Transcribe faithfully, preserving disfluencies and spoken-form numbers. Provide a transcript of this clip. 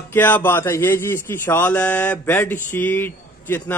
क्या बात है। ये जी इसकी शाल है, बेड शीट जितना।